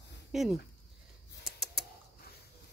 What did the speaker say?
Vieni.